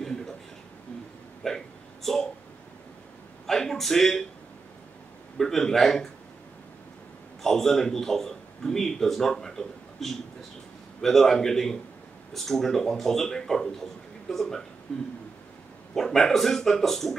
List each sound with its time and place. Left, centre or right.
1.4 s speech: centre
3.4 s a man's voice: centre
5.4 s speech: centre
7.4 s a man's voice: centre